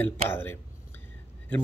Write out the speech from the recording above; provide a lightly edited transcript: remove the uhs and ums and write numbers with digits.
el Padre. El